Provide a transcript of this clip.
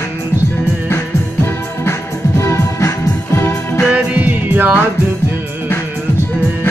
से, तेरी याद दिल से।